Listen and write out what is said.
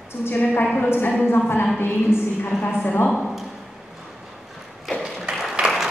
Cung cio kai kho lo cun an zaangfahnak tein si kha ta selaw.